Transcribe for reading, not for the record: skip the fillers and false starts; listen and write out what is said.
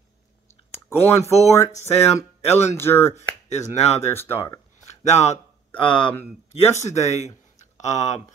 Going forward, Sam Ehlinger is now their starter. Now, yesterday,